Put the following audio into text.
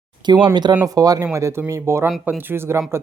किंवा मित्रांनो, फवारणीमध्ये तुम्ही बोरॉन 25 ग्राम.